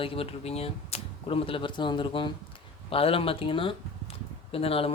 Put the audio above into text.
பாதிக்கப்பட்டிருப்பீங்க, குடும்பத்தில் பிரச்சனை வந்திருக்கும். இப்போ அதெல்லாம் பார்த்தீங்கன்னா இந்த 4.